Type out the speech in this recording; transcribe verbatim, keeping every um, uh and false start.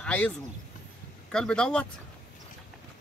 عايزهم. الكلب دوت.